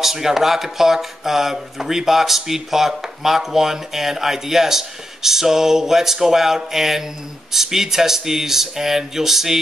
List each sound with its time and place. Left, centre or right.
0.0 s speech: centre